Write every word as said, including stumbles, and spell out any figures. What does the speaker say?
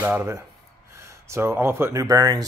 Out of it. So I'm gonna put new bearings.